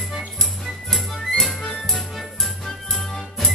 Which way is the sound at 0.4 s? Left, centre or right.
Centre.